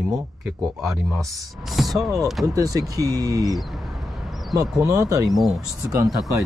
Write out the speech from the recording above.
も結構あります。さあ、運転席。まあ、この辺りも質感高い。